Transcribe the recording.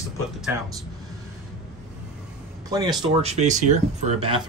To put the towels. Plenty of storage space here for a bathroom.